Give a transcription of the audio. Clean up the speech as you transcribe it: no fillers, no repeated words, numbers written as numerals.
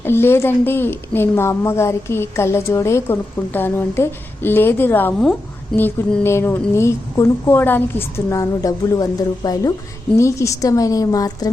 లేదండి, నేను మా అమ్మగారికి కళ్ళజోడే కొనుక్కుంటాను అంటే, లేదు రాము, నీకు నేను కొనుక్కోవడానికి ఇస్తున్నాను డబ్బులు 100 రూపాయలు, నీకు ఇష్టమైనవి మాత్రమే.